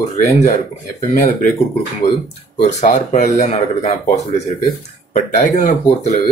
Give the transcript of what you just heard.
ஒரு ரேஞ்சாக இருக்கும். எப்பயுமே அதை பிரேக் அவுட் கொடுக்கும்போது ஒரு ஷார்ப் தான் நடக்கிறதுக்கான பாசிபிலிட்டிஸ் இருக்குது. பட் டயகனலை பொறுத்தளவு.